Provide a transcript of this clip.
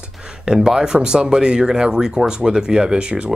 And buy from somebody you're going to have recourse with if you have issues with.